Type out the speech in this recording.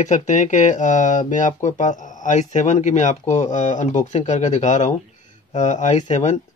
देख सकते हैं कि मैं आपको i7 की मैं आपको अनबॉक्सिंग करके दिखा रहा हूँ। i7।